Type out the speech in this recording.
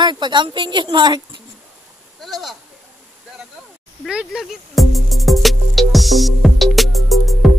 Mark, pag-amping yun, Mark. Dalawa. Blurred lagi.